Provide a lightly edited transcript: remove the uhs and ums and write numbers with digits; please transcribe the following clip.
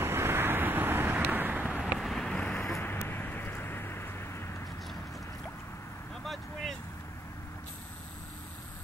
How much wind?